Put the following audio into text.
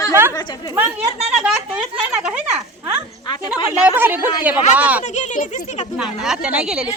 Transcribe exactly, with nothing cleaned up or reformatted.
मग मग येत नाही ना ग आत्या, येत नाही ना ग, है ना? हा? तिनं पण लय भारी बोलते बाबा. गेलेली दिसते का? नाही नाही, आत्या नाही गेलेली.